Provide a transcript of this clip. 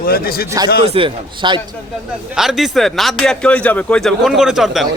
60 কইছে, 60। আর দিছে না দিয়া কই যাবে, কই যাবে, কোন করে চড় দেন?